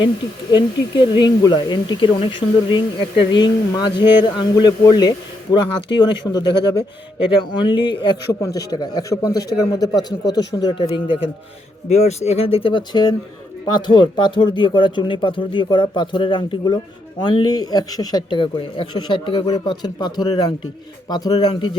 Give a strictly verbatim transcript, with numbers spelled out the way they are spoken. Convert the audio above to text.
Antique এন্টিকের রিংগুলা, এন্টিকের অনেক সুন্দর ring. একটা রিং মাঝের আঙ্গুলে পড়লে পুরো হাতটি অনেক সুন্দর দেখা যাবে। এটা অনলি একশো পঞ্চাশ টাকা। একশো পঞ্চাশ টাকার মধ্যে পাচ্ছেন কত সুন্দর একটা রিং দেখেন ভিউয়ার্স। এখানে দেখতে পাচ্ছেন পাথর, পাথর দিয়ে করা, চুন্নি পাথর দিয়ে করা পাথরের আংটিগুলো অনলি একশো ষাট টাকা করে। একশো ষাট টাকা করে পাচ্ছেন পাথরের আংটি, পাথরের আংটি।